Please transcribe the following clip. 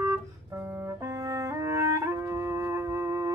(no speech)